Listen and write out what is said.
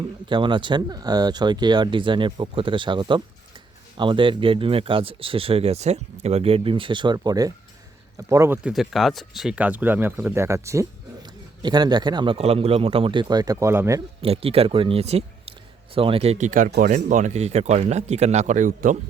কেমন আছেন? সবাইকে আর ডিজাইনের পক্ষ থেকে স্বাগতম। আমাদের গ্রেড বিমের কাজ শেষ হয়ে গেছে। এবার গ্রেড বিম শেষ হওয়ার পরে পরবর্তীতে কাজ, সেই কাজগুলো আমি আপনাকে দেখাচ্ছি। এখানে দেখেন আমরা কলামগুলো মোটামুটি কয়েকটা কলামের কিকার করে নিয়েছি। সো অনেকে কিকার করেন বা অনেকে কিকার করেন না, কিকার না করাই উত্তম।